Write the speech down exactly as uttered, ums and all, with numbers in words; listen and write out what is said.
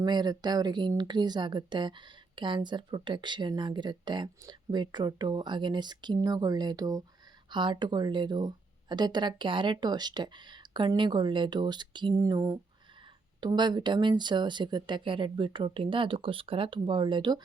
ಇರುತ್ತೆ ಅವರಿಗೆ ಇನ್ಕ್ರೀಸ್ ಆಗುತ್ತೆ, ಕ್ಯಾನ್ಸರ್ ಪ್ರೊಟೆಕ್ಷನ್ ಆಗಿರುತ್ತೆ ಬೀಟ್ರೂಟು. ಹಾಗೆಯೇ ಸ್ಕಿನ್ನಿಗೆ ಒಳ್ಳೆಯದು, ಹಾರ್ಟ್ಗೆ ಒಳ್ಳೆಯದು. ಅದೇ ಥರ ಕ್ಯಾರೆಟು ಅಷ್ಟೇ, ಕಣ್ಣಿಗೆ ಒಳ್ಳೆಯದು, ಸ್ಕಿನ್ನು ತುಂಬ ವಿಟಮಿನ್ಸ್ ಸಿಗುತ್ತೆ ಕ್ಯಾರೆಟ್ ಬೀಟ್ರೂಟಿಂದ, ಅದಕ್ಕೋಸ್ಕರ ತುಂಬ ಒಳ್ಳೆಯದು.